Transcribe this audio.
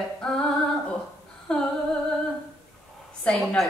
Or same note.